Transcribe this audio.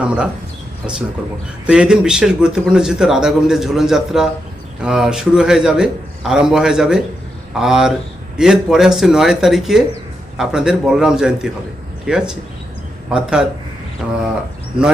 আমরা আলোচনা করব। তো এই দিন বিশেষ গুরুত্বপূর্ণ, যেহেতু রাধা গোবিন্দের ঝুলন যাত্রা শুরু হয়ে যাবে, আরম্ভ হয়ে যাবে। আর এরপরে হচ্ছে 9 তারিখে আপনাদের বলরাম জয়ন্তী হবে, ঠিক আছে? অর্থাৎ 9